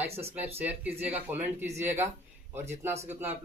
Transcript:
Like subscribe share कीजिएगा, comment कीजिएगा और जितना से उतना।